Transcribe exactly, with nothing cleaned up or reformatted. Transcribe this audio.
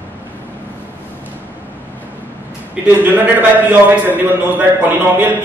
It is denoted by p of x. Everyone knows that polynomial.